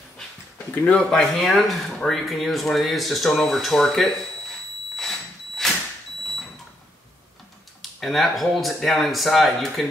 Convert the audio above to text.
You can do it by hand, or you can use one of these, just don't over torque it. And that holds it down inside. You can